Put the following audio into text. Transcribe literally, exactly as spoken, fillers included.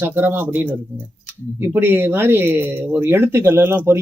சக்கரமா அப்படின்னு இருக்குங்க. இப்படி மாதிரி ஒரு எழுத்துக்கள் எல்லாம் பொறி.